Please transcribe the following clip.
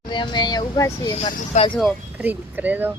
હવે અમે અહીંયા ઊભા છીએ, મારા પપ્પા જો ખરીદી કરે તો.